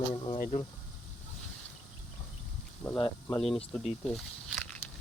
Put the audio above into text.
Mga idol. Malinis to dito eh.